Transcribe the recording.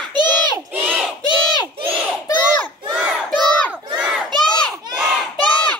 Ti. Ti. Tu. Tu. Te. Te.